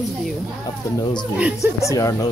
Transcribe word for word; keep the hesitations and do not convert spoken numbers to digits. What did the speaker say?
View. Up the nose view. You can see our nose.